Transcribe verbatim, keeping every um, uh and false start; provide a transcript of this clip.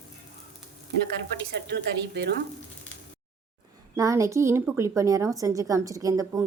ஏன்னா கருப்பட்டி சட்டுன்னு கருகி போயிடும். நான் அன்றைக்கி இனிப்பு குழி பணியாரம் செஞ்சு காமிச்சிருக்கேன். இந்த பூ.